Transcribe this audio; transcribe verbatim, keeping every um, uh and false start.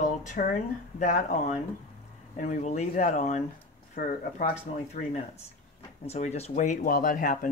We'll turn that on, and we will leave that on for approximately three minutes. And so we just wait while that happens.